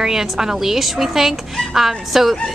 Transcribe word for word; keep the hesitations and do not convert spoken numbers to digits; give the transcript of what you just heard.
On a leash, we think. Um, so.